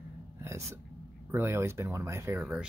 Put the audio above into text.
It's really always been one of my favorite versions.